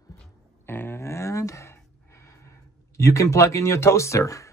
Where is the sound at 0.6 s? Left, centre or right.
Left.